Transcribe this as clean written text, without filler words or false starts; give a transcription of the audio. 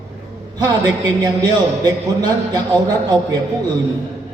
ถ้าเด็กเก่งอย่างเดียว เด็กคนนั้นจะเอารัดเอาเปรียบผู้อื่น